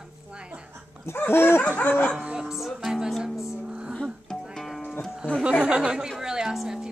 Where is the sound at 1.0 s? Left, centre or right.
Left.